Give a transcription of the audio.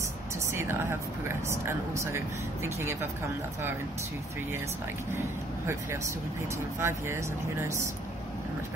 To see that I have progressed, and also thinking if I've come that far in 2-3 years, like hopefully I'll still be painting in 5 years, and who knows how much